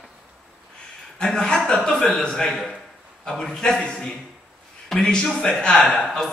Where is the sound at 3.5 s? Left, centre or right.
Centre.